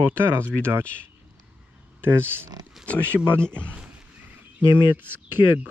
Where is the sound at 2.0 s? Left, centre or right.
Right.